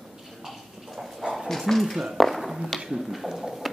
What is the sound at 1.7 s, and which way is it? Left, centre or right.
Speech, centre.